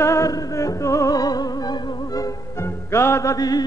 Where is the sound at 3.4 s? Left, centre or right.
Left.